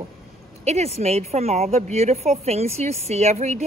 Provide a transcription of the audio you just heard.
It is made from all the beautiful things you see every day.